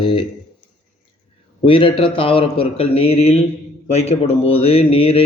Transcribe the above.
உயிரற்ற தாவரப் பொருட்கள் நீரில் வைக்கப்படும் போது நீரை.